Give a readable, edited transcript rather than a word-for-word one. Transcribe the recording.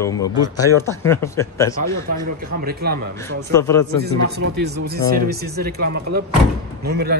Bu tayyor тонировка. Tayyor тонировка ham reklama. Misol uchun, 100% o'zingiz mahsulotingizni, o'zingiz servisingizni reklama qilib, nomerlarni.